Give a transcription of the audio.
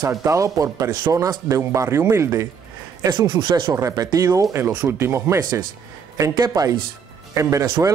Asaltado por personas de un barrio humilde. Es un suceso repetido en los últimos meses. ¿En qué país? En Venezuela.